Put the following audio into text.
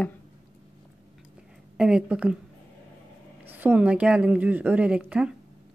Evet, bakın sonuna geldim düz örerekten.